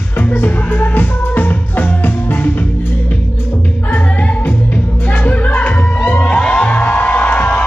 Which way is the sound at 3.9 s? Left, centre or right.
Left.